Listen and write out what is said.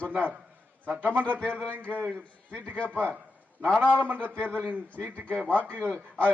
சொன்னார். சட்டமன்ற தேர்தலையும் சீட்டு கேட்பார், நாடாளுமன்ற தேர்தலின் சீட்டு வாக்குகள்.